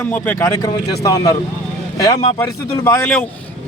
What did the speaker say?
మోపే కార్యక్రమం చేస్తూ ఉన్నారు. అయ్యా, మా పరిస్థితులు బాగలేవు.